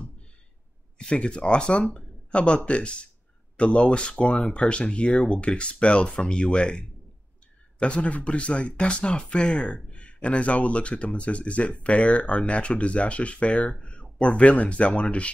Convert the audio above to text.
You think it's awesome? How about this? The lowest scoring person here will get expelled from UA. That's when everybody's like, that's not fair. And Aizawa looks at them and says, is it fair? Are natural disasters fair? Or villains that want to